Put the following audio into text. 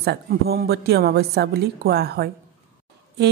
ভৌমৱতী অমাৱস্যা বুলি কোৱা হয়। এই।